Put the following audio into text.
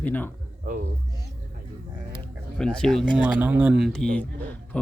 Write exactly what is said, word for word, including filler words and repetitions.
พี่น้อง เออ เพิ่นชื่องัวเนาะเงินที่